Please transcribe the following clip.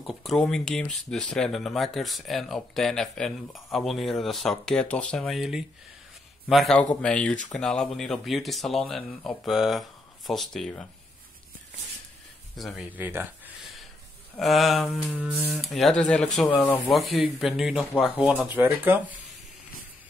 Op Chroming Games, De Strijdende Makkers en op Tijn FN abonneren. Dat zou kei tof zijn van jullie. Maar ga ook op mijn YouTube kanaal abonneren, op Beauty Salon en op Vos Steven. Dus dan weet jullie dat. Ja, dat is eigenlijk zo wel een vlogje. Ik ben nu nog wat gewoon aan het werken.